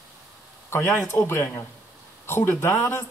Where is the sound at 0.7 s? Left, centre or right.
Left.